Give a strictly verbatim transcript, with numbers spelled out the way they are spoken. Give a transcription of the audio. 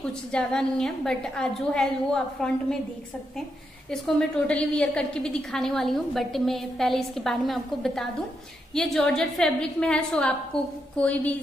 कुछ ज़्यादा नहीं है, बट आज जो है वो आप फ्रंट में देख सकते हैं। इसको मैं टोटली वियर करके भी दिखाने वाली हूँ, बट मैं पहले इसके बारे में आपको बता दूँ। ये जॉर्जेट फैब्रिक में है, सो आपको कोई भी।